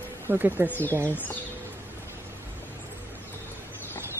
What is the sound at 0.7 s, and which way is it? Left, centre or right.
Speech, left.